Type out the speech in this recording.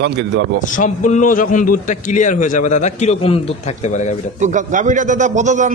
দহন করে দিতে পারবো। সম্পূর্ণ যখন দুধটা ক্লিয়ার হয়ে যাবে দাদা, কিরকম দুধ থাকতে পারে গাভীটার? তো গাভীটা দাদা প্রধান।